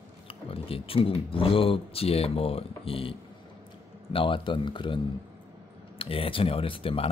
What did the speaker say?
이게 중국 무협지에 뭐 이 나왔던 그런 예전에 어렸을 때.